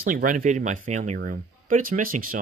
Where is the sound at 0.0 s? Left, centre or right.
Right.